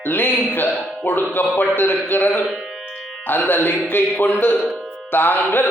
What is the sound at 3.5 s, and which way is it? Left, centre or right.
A man's voice, left.